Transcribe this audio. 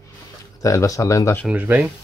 اتقل بس على ال line ده عشان مش باين.